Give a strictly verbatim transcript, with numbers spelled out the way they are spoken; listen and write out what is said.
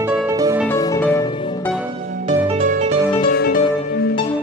(no speech)